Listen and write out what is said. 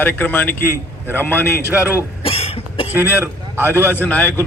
కార్యక్రమానికి రమ్మని గారు సీనియర్ ఆదివాసీ నాయకులు.